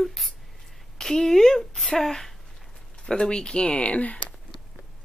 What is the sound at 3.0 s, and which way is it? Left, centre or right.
Speech, left.